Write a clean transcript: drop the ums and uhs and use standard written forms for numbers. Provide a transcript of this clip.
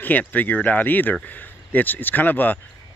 Can't figure it out either. It's kind of a